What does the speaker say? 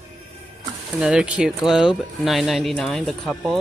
Another cute globe, $9.99, the couple.